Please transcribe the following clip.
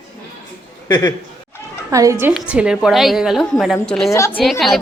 আর এই যে ছেলের পড়া হয়ে গেল, ম্যাডাম চলে যাচ্ছে।